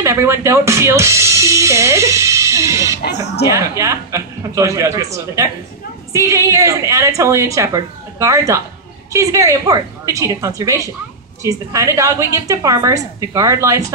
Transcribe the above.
Everyone, don't feel cheated. Yeah. I'm told you guys get a little bit there. CJ here is an Anatolian Shepherd, a guard dog. She's very important to cheetah conservation. She's the kind of dog we give to farmers to guard livestock.